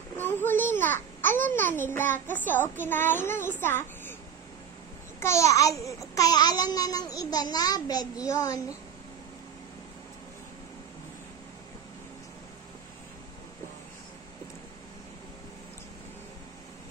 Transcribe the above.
Nung huli na, alam na nila kasi o kinain ng isa, kaya alam na ng iba na bread yon.